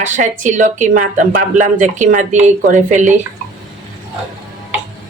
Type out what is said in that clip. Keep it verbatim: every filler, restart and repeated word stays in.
বাসায় ছিল কিমা, ভাবলাম যে কিমা দিয়েই করে ফেলি।